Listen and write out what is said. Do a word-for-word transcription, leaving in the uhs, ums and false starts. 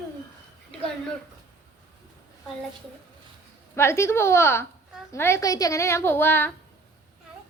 കണ്ണു വെള്ളത്തിൽ. വെള്ളത്തേക്ക് പോവോ? നിങ്ങളെയൊക്കെ ആയിട്ട് എങ്ങനെ ഞാൻ പോവാ?